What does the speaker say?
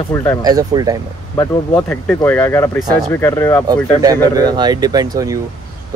Full time. As a full timer. But वो बहुत hectic होएगा अगर आप रिसर्च भी कर रहे हो, आप फुल टाइम भी कर रहे हो। हाँ, it depends on you.